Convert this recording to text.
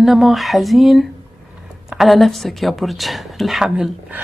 إنما حزين على نفسك يا برج الحمل.